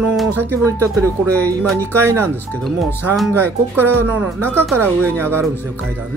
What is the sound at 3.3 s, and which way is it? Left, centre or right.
Speech, right.